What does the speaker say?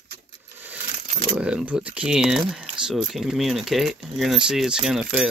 Go ahead and put the key in so it can communicate. You're going to see it's going to fail.